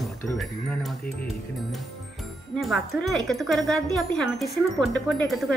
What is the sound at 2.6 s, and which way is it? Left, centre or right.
Speech, centre.